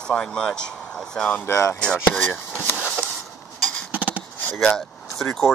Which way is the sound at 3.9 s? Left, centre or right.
Centre.